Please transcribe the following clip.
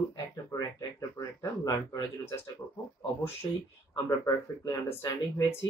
একটার পর একটা, একটার পর একটা লার্ন করার জন্য চেষ্টা করব। অবশ্যই আমরা পারফেক্টলি আন্ডারস্ট্যান্ডিং হয়েছি।